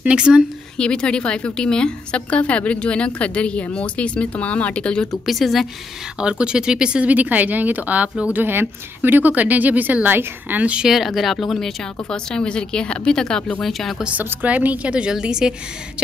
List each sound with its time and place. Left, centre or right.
0.0 s speech: right
0.7 s a woman's voice: centre
5.2 s a woman's voice: centre
6.1 s speech: centre
7.1 s a woman's voice: right
8.3 s a woman's voice: right
10.8 s a woman's voice: centre
14.3 s a woman's voice: right; by 15.5 s centre